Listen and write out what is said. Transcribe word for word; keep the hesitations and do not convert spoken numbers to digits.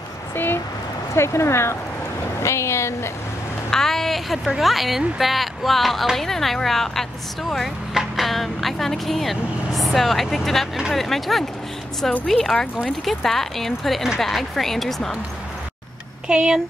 See? Taking them out. And I had forgotten that while Elena and I were out at the store, um, I found a can. So I picked it up and put it in my trunk. So we are going to get that and put it in a bag for Andrew's mom. Can.